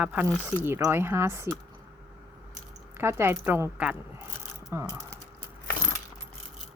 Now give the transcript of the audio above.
1450 เข้าใจตรงกัน